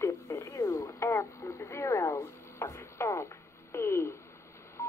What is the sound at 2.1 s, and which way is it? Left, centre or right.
Radio, left.